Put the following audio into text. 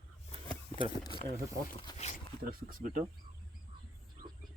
ಈ ಥರ ಸಿಕ್ಸ್ಬಿಟ್ಟು.